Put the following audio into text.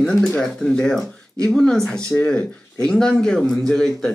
있는 것 같은데요. 이분은 사실 대인관계가 문제가 있다.